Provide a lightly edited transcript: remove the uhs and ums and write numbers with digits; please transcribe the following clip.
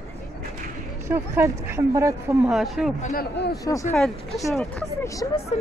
شوف خالتك حمرات فمها، شوف. أنا الغوش. شوف خالتك، شوف. خصني.